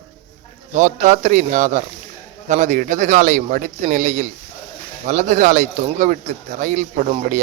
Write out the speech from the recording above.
தோத்தாத்ரிநாதர் தனது இடதுகாலை மடித்த நிலையில் வலதுகாலை தொங்கவிட்டு தரையில் படும்படி.